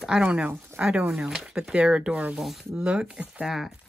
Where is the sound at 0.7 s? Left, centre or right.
Right.